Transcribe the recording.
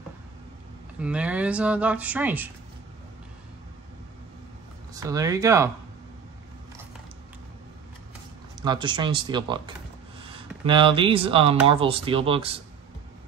And there is Doctor Strange. So there you go. Doctor Strange Steelbook. Now these Marvel Steelbooks,